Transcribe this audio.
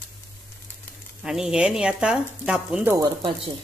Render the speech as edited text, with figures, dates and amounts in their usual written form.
आनी हे न्ही आतां धांपून दवरपाचें.